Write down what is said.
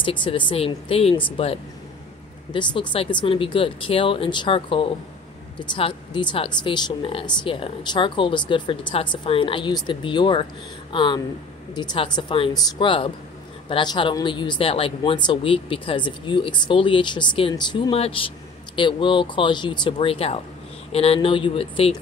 Stick to the same things, but this looks like it's going to be good. Kale and charcoal detox facial mask. Yeah, charcoal is good for detoxifying. I use the Biore detoxifying scrub, but I try to only use that like once a week because if you exfoliate your skin too much, it will cause you to break out. And I know you would think,